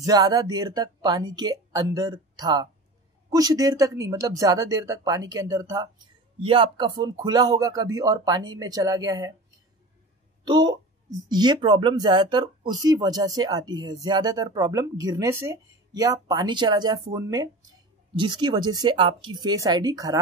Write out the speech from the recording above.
ज़्यादा देर तक पानी के अंदर था, कुछ देर तक नहीं, मतलब ज़्यादा देर तक पानी के अंदर था, या आपका फ़ोन खुला होगा कभी और पानी में चला गया है, तो ये प्रॉब्लम ज़्यादातर उसी वजह से आती है। ज़्यादातर प्रॉब्लम गिरने से या पानी चला जाए फ़ोन में, जिसकी वजह से आपकी फेस आईडी खराब।